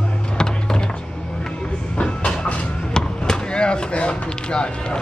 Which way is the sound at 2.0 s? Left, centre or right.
Left.